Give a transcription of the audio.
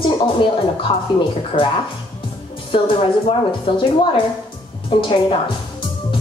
Oatmeal in a coffee maker carafe, fill the reservoir with filtered water, and turn it on.